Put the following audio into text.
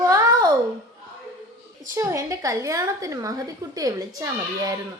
ശോ, എന്റെ കല്യാണത്തിന് മഹതിക്കുട്ടിയെ വിളിച്ചാ മതിയായിരുന്നു.